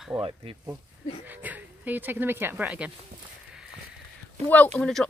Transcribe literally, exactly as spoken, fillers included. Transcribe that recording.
Alright, people. Are you taking the mickey out of Brett again? Whoa, I'm going to drop.